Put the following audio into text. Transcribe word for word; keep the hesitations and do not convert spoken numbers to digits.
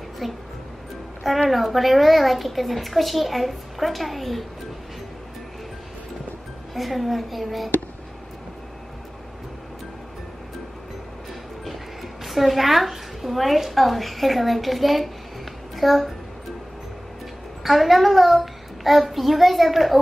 It's like, I don't know, but I really like it because it's squishy and scratchy. This is my favorite. So now, where's, oh, I like this again. So, comment down below if you guys ever